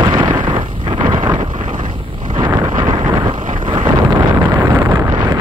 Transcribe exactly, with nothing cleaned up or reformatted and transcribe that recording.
(no speech)